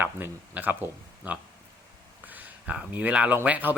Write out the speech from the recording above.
ดับหนึ่งนะครับผมเนาะ มีเวลาลองแวะเข้าไป